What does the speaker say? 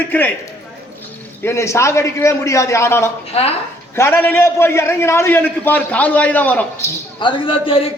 இருக்கிறேன். என்னை சாகடிக்கவே முடியாது யாராலும். கடலிலே போய் இறங்கினாலும் எனக்கு பாரு கால்வாய் தான் வரும். அதுக்குதான் தெரியும்.